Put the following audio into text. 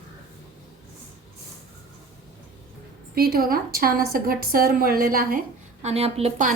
पीठ बघा छान असं घटसर मळलेलं आहे आणि आपलं पाणी.